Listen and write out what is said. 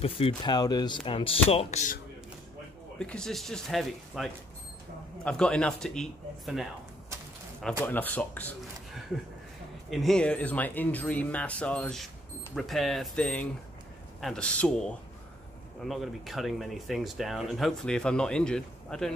Food powders and socks, because it's just heavy. Like, I've got enough to eat for now, and I've got enough socks. In here is my injury massage repair thing and a saw. I'm not going to be cutting many things down, and hopefully if I'm not injured, I don't